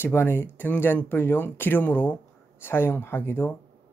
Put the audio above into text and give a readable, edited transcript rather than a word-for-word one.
집안의 등잔불용 기름으로 사용하기도.